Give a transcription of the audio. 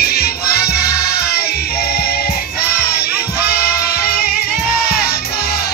Mwana aliyezaliwa.